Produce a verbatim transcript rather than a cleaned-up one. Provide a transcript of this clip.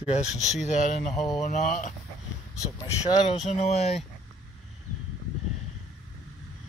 You guys can see that in the hole or not. Looks like my shadow's in the way.